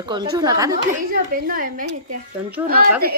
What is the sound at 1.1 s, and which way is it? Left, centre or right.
Speech, right.